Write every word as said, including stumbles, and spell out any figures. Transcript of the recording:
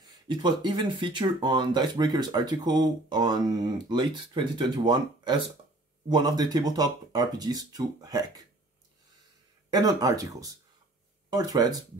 It was even featured on Dicebreaker's article on late twenty twenty-one as one of the tabletop R P Gs to hack. And on articles or threads.